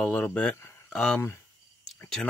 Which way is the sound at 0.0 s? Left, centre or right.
Centre.